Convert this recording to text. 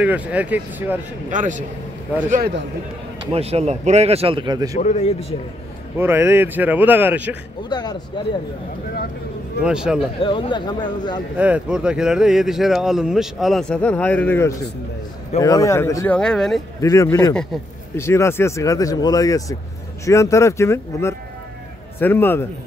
Görsün. Erkek dişi karışık mı? Karışık. Karışık. Şurayı da aldık. Maşallah. Burayı kaç aldık kardeşim? Orayı da 7 şere. Burayı da 7'şere. Bu da karışık. O da karışık. Yarı yarıya. Maşallah. Onu da kameramızı aldık. Evet, buradakiler de 7'şere alınmış. Alan satan hayrını görsün. Eyvallah Yok Konyalıyım kardeşim. biliyorsun he beni. Biliyorum biliyorum. İşin rast gelsin kardeşim, kolay gelsin. Şu yan taraf kimin? Bunlar senin mi abi?